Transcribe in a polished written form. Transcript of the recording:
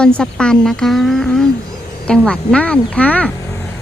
นสปันนะคะ จังหวัดน่านค่ะ